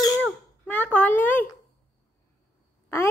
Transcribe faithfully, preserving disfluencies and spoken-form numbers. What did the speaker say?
เร็วมาก่อนเลย ไป